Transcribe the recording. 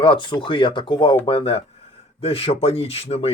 Брат Сухий атакував мене дещо панічними.